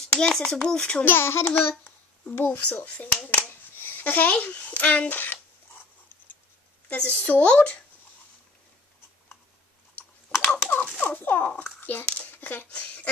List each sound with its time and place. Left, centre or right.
0.0 s a child's voice: centre
1.0 s a child's voice: left
1.4 s a child's voice: left
3.4 s a sound: left
7.1 s a woman's voice: left
10.5 s typing: left
11.0 s fowl: left
11.8 s a sound: left